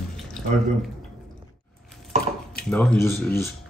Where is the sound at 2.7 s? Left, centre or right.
Centre.